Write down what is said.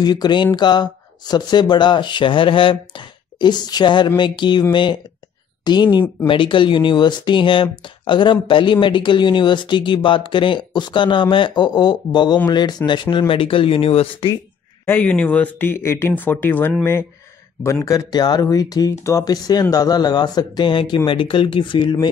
Ukraine का सबसे बड़ा शहर है। इस शहर में कीव में 3 मेडिकल यूनिवर्सिटी हैं। अगर हम पहली मेडिकल यूनिवर्सिटी की बात करें, उसका नाम है O Bogomolets national medical university. यह यूनिवर्सिटी 1841 में बनकर तैयार हुई थी। तो आप इससे अंदाज़ा लगा सकते हैं कि मेडिकल की फील्ड में।